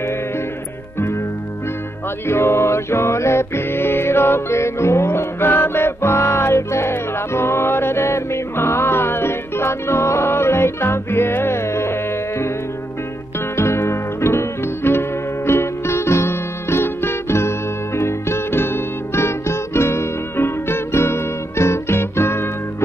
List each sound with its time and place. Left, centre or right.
2.2 s music: left
13.6 s music: left